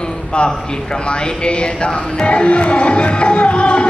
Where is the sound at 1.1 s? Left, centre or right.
Left.